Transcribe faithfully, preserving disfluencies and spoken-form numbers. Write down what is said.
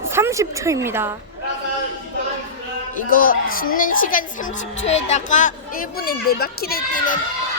삼십 초입니다. 이거 씻는 시간 삼십 초에다가 일 분에 네 바퀴를 뛰는.